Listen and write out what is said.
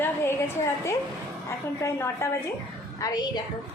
হয়ে গেছে হাতে, এখন প্রায় 9টা বাজে। আর এই দেখো।